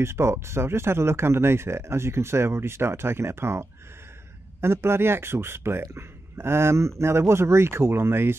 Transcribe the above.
Spots. So I've just had a look underneath it. As you can see, I've already started taking it apart, and the bloody axle split. Now there was a recall on these.